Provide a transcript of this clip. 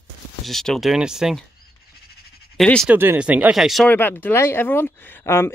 Is it still doing its thing? It is still doing its thing. Okay, sorry about the delay, everyone.